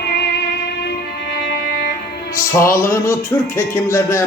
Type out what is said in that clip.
Sağlığını Türk hekimlerine.